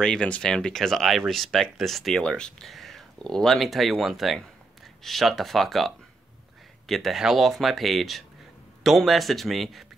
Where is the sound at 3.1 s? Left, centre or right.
Centre.